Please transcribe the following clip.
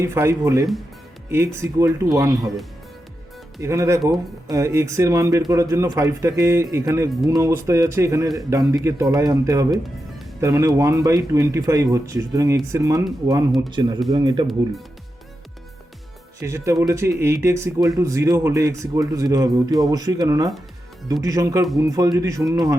5 হলে x equal to 1 হবে। এখানে দেখো, এক্সের মান বের করার জন্য ফাইভটাকে এখানে গুণ অবস্থায় আছে, এখানে ডান দিকে তলায় আনতে হবে। তার মানে 1/25 হচ্ছে। সুতরাং এক্সের মান 1 হচ্ছে না, সুতরাং এটা ভুল। শেষেরটা বলেছে 8x equal to 0 হলে x equal to 0 হবে। অতি অবশ্যই, কেননা দুটি সংখ্যার গুণফল যদি শূন্য হয়।